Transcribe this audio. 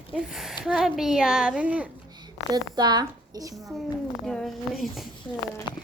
Üf abi ya beni Tut da. İşim var. görürsün.